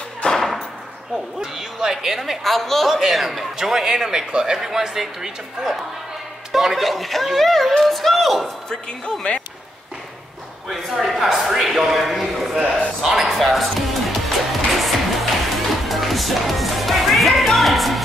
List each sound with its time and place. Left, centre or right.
0.3 s a sound: centre
1.1 s speech: centre
2.4 s a woman's voice: centre
9.3 s speech: left
11.0 s a woman's voice: centre
11.6 s a sound: centre
13.0 s music: centre